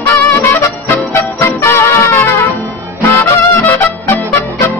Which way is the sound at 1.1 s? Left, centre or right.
Left.